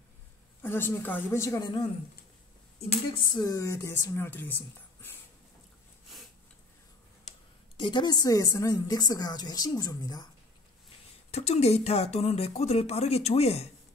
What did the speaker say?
안녕하십니까. 이번 시간에는 인덱스에 대해 설명을 드리겠습니다. 데이터베이스에서는 인덱스가 아주 핵심 구조입니다. 특정 데이터 또는 레코드를 빠르게 조회,